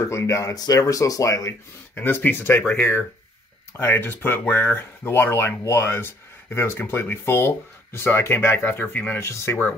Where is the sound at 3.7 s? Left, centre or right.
Left.